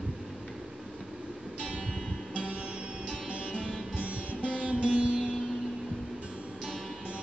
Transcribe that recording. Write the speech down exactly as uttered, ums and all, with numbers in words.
(no speech)